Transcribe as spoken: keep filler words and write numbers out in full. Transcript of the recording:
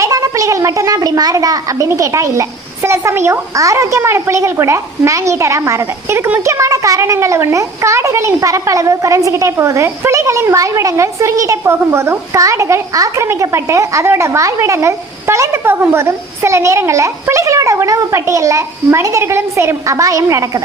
வயதான புலிகள் மட்டும்தான் அப்படி மாறுதா அப்படின்னு கேட்டா இல்ல. சில சமயம் ஆரோக்கியமான புலிகள் கூட மேன் ஈட்டரா மாறுது. இதுக்கு முக்கியமான காரணங்கள் ஒண்ணு, காடுகளின் பரப்பளவு குறைஞ்சுக்கிட்டே போகுது. புலிகளின் வாழ்விடங்கள் சுருங்கிட்டே போகும்போதும் காடுகள் ஆக்கிரமிக்கப்பட்டு அதோட வாழ்விடங்கள் தொலைந்து போகும்போதும் சில நேரங்கள்ல புலிகளோட உணவு பட்டியல்ல மனிதர்களும் சேரும் அபாயம் நடக்குது.